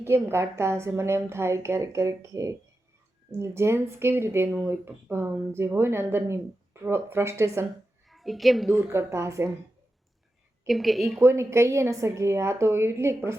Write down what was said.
કેમ કાઢતા હશે? મને એમ થાય ક્યારેક ક્યારેક કે જેન્ટ્સ કેવી રીતે એનું જે હોય ને અંદરની ફ્રસ્ટ્રેશન, એ કેમ દૂર કરતા હશે એમ. કેમકે એ કોઈને કહીએ ન શકીએ. આ તો એટલી.